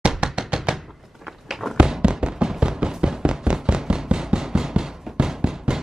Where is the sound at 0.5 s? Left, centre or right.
Right.